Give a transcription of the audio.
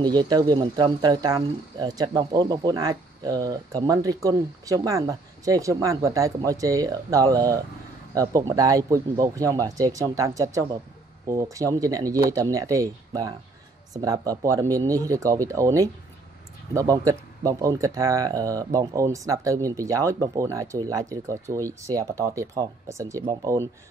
និយាយទៅវាមិនត្រឹមត្រូវតាមចិត្តបងប្អូនបងប្អូនអាច comment រិះគន់ខ្ញុំបានបាទជេរខ្ញុំបានប៉ុន្តែកុំឲ្យជេរដល់ពុកម្ដាយពូជអំបូរខ្ញុំបាទជេរខ្ញុំតាមចិត្តចុះបាទព្រោះខ្ញុំជាអ្នកនិយាយតែម្នាក់ទេបាទសម្រាប់ព័ត៌មាននេះឬក៏វីដេអូនេះបើបងប្អូនគិតថាបងប្អូនស្ដាប់ទៅមានប្រយោជន៍បងប្អូនអាចជួយ like ឬក៏ជួយ share បន្តទៀតផងបើសិនជាបងប្អូន។